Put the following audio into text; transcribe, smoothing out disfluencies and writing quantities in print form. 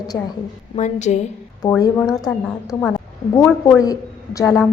आहे. म्हणजे पोळी बनवताना तुम्हाला गूळ पोळी ज्याला.